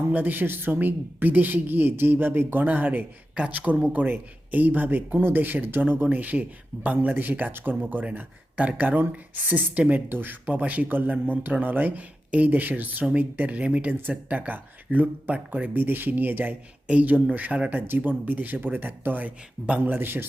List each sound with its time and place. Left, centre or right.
0.1 s a woman's voice: right
3.3 s speech: centre
3.9 s a woman's voice: right
13.9 s a woman's voice: right